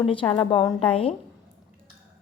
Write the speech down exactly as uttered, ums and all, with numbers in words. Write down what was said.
చాలా బాగుంటాయి.